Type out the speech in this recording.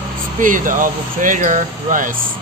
Speed of pressure rise.